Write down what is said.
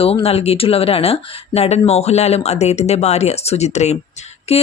നൽകിയിട്ടുള്ളവരാണ് നടൻ മോഹൻലാലും അദ്ദേഹത്തിന്റെ ഭാര്യ സുചിത്രയും.